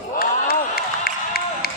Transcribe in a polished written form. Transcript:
好。